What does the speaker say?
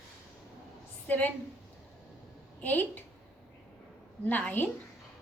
7, 8, 9.